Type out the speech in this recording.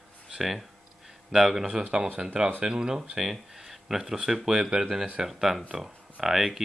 ¿Sí? Dado que nosotros estamos centrados en 1, ¿sí? Nuestro C puede pertenecer tanto a X.